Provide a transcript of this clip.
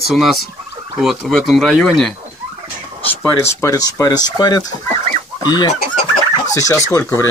У нас вот в этом районе шпарит, шпарит, шпарит, шпарит. И сейчас сколько времени?